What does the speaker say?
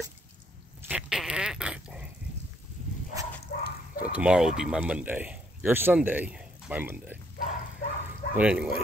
So tomorrow will be my Monday. Your Sunday, my Monday. But anyway.